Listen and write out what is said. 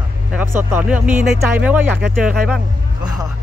นะครับสดต่อเนื่องมีในใจไหมว่าอยากจะเจอใครบ้าง ก็